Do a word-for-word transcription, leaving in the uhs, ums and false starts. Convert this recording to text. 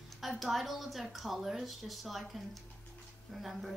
I've dyed all of their colors just so I can remember.